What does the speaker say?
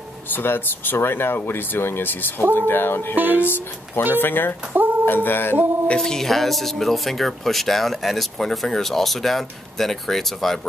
So right now what he's doing is he's holding down his pointer finger, and then if he has his middle finger pushed down and his pointer finger is also down, then it creates a vibrato.